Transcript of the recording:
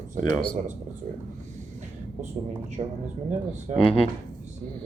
Все добре, зараз працює. По сумі нічого не змінилося. Угу. 7.